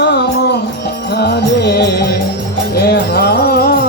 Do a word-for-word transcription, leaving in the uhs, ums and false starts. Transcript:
Hare Hare.